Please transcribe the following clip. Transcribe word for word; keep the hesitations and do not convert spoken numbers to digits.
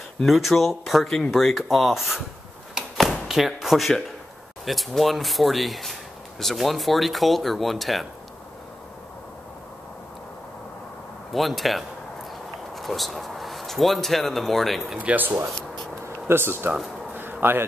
Neutral parking brake off. Can't push it. It's one forty. Is it one forty Colt or one ten? one ten. Close enough. It's one ten in the morning, and guess what? This is done. I had